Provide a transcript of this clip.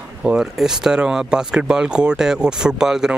और इस तरह वहाँ बास्केटबॉल कोर्ट है और फुटबॉल ग्राउंड।